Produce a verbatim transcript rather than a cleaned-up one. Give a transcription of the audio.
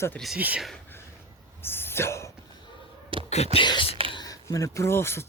сто тридцять вісім. Все. Капець. Мене просто.